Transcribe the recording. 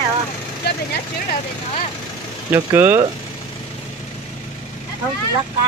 Yog kawg.